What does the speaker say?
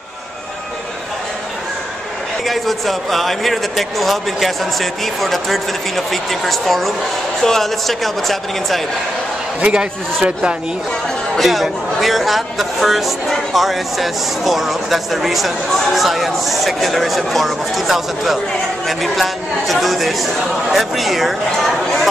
Hey guys, what's up? I'm here at the Techno Hub in Quezon City for the third Filipino Freethinkers Forum. So let's check out what's happening inside. Hey guys, this is Red Tani. Yeah, we're at the first RSS Forum. That's the Reason Science Secularism Forum of 2012. And we plan to do this every year.